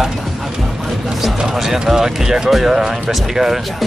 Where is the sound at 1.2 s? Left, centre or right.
Centre.